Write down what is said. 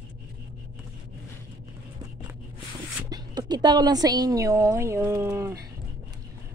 Pakita ko lang sa inyo yung